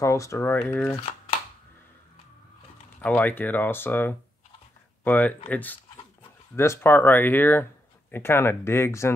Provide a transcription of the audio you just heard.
Holster right here. I like it also, but it's this part right here, it kind of digs in.